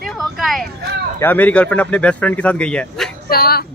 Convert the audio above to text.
यार मेरी गर्लफ्रेंड अपने बेस्ट फ्रेंड के साथ गई है।